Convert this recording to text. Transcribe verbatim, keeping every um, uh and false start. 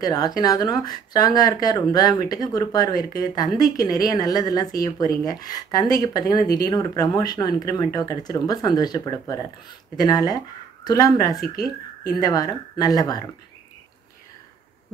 ராசிநாதனும் ஸ்ட்ராங்காக இருக்கார். ஒன்பதாம் வீட்டுக்கு குரு பார்வை இருக்குது. தந்தைக்கு நிறைய நல்லதெல்லாம் செய்ய போகிறீங்க. தந்தைக்கு பார்த்தீங்கன்னா திடீர்னு ஒரு ப்ரமோஷனோ இன்க்ரிமெண்ட்டோ கிடச்சி ரொம்ப சந்தோஷப்பட போகிறார். இதனால் துலாம் ராசிக்கு இந்த வாரம் நல்ல வாரம்.